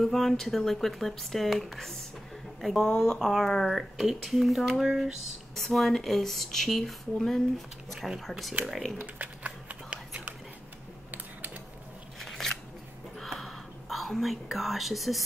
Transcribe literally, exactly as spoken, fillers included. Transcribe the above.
Move on to the liquid lipsticks. All are eighteen dollars. This one is Chief Woman. It's kind of hard to see the writing, but let's open it. Oh my gosh, this is